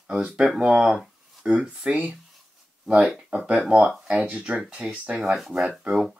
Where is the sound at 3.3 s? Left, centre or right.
Right.